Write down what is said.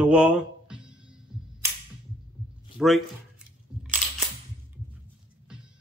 The wall. Break.